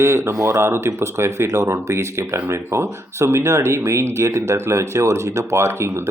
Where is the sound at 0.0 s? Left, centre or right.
Right.